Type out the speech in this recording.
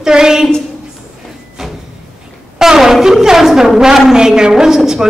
3. Oh, I think that was the rotten egg I wasn't supposed